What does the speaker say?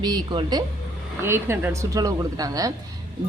B equal to 800 சுற்றளவு கொடுத்துட்டாங்க.